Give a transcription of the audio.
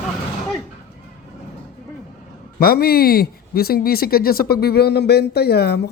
Mami, busy-busy ka dyan sa pagbibilang ng benta ya.